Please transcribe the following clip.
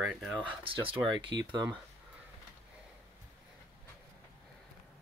Right now. It's just where I keep them.